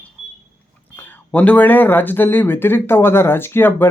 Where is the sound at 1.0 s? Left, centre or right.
Centre.